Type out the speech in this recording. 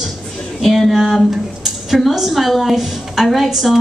And for most of my life, I write songs.